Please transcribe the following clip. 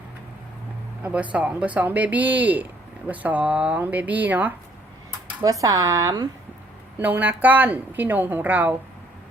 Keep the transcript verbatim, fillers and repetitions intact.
เอาเบอร์สองเบอร์สอง baby เบอร์สอง baby เนาะ เบอร์สาม นงนาก้อน พี่นงของเรา